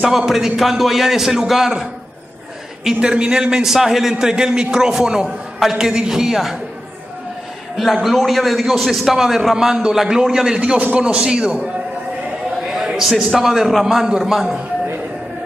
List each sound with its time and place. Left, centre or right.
0.0 s a man's voice: centre
3.6 s a man's voice: centre
7.7 s a man's voice: centre
10.6 s a man's voice: right
12.6 s a sound: centre
13.4 s a man's voice: centre